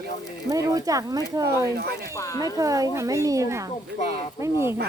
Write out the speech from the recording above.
ไม่รู้จักไม่เคย ไม่เคยค่ะไม่มีค่ะ ไม่มีค่ะ